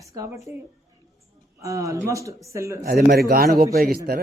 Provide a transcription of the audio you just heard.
కాబట్టి almost cell. అది మరి గానుగ ఉపయోగిస్తారా?